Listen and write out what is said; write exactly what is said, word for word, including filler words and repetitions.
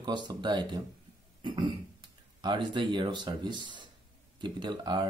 Cost of the item. R is the year of service, capital R.